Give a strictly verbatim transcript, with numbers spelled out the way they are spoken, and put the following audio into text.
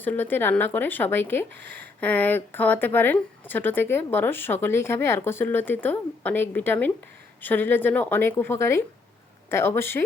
কচুরলতি রান্না করে সবাইকে খাওয়াতে পারেন, ছোট থেকে বড় সকলেই খাবে। আর কচুরলতি তো অনেক ভিটামিন, শরীরের জন্য অনেক উপকারী, তাই অবশ্যই।